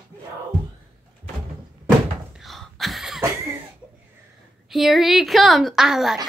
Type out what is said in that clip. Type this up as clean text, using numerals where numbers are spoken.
No. Here he comes, a la.